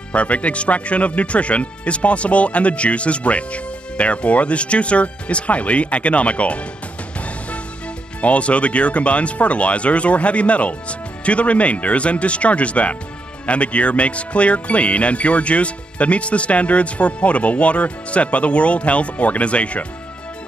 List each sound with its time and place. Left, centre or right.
0.1 s speech: left
8.2 s speech: left